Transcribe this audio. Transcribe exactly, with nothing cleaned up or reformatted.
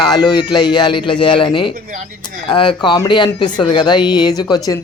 కాలు ఇట్లా ఇయ్యాలి, ఇట్లా చేయాలని. కామెడీ అనిపిస్తుంది కదా ఈ ఏజ్కి వచ్చిన.